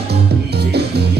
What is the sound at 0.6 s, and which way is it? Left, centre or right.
Music, right.